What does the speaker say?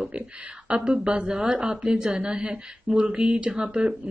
अब बाजार आपने जाना है, मुर्गी जहाँ पर।